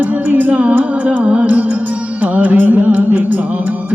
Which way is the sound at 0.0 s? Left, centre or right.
Right.